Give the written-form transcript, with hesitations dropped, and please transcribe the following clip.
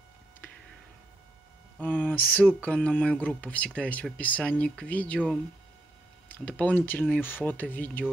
Ссылка на мою группу всегда есть в описании к видео. Дополнительные фото, видео.